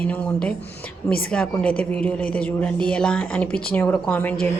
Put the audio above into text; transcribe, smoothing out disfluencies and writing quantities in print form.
ఉంటాయి. మిస్ కాకుండా అయితే వీడియోలు అయితే చూడండి. ఎలా అనిపించినాయో కూడా కామెంట్ చేయండి.